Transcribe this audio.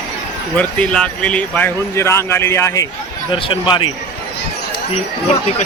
वरती लागलेली बाहेरून जी रांग आलेली आहे दर्शन बारी, ती वरती कशी.